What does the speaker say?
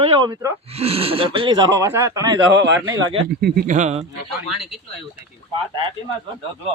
મિત્રો, નકર પલ્લી જાહો પાછા, તણાઈ જાહો, વાર નહીં લાગે. પાણી કેટલું આવ્યું? તાપીમાં જો ઢગલો.